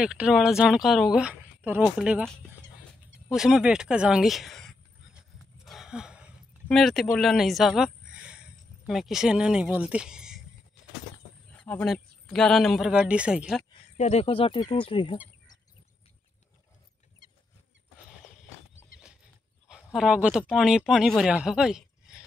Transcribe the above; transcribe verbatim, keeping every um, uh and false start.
Tractor वाला जानकार होगा तो रोक लेगा, उसमें बैठ कर जाऊंगी। मेरे तो बोला नहीं जाएगा, मैं किसी ने नहीं बोलती। अपने ग्यारह नंबर गाड़ी सही है। या देखो जाटी टूट रही है और आगे तो पानी पानी भरा है भाई।